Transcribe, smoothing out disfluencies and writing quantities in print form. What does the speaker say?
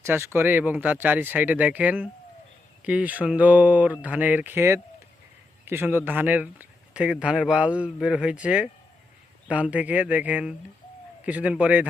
চাষ করে এবং তার চারি সাইডে দেখেন কি সুন্দর ধানের ক্ষেত, কি সুন্দর ধানের থেকে ধানের বাল বের হয়েছে ধান থেকে। দেখেন কিছুদিন পরে।